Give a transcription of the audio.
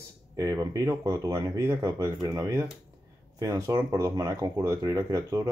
Vampiro, cuando tú ganes vida, cada oponente pierde una vida. Fiend Swarm, por 2 maná, conjuro destruir a criatura.